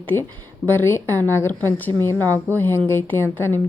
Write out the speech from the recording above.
ಬರ್ರಿ, ನಾಗರ ಪಂಚಮಿ ಲಾಗು ಹೆಂಗೈತಿ ಅಂತ ನಿಮ್ಮ.